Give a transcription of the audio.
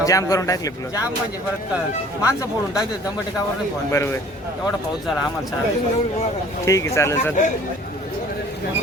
जाम करून टाकले प्लॉट. जाम म्हणजे परत माणसं फोडून टाकले, टमाटे कावर नाही फोडले. बरोबर. एवढा पाऊस झाला आम्हाला 4 दिवस. ठीक आहे, चालेल चालेल.